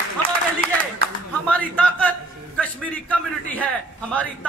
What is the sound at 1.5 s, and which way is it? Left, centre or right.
A man's voice, centre.